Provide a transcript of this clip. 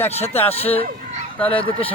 একসাথে আসে তাহলে এদেরকে।